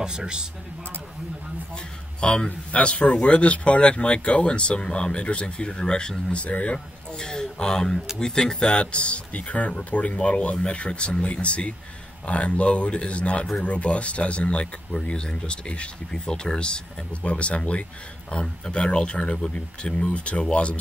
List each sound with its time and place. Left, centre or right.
0.0 s speech: centre
2.1 s speech: left
6.3 s speech: left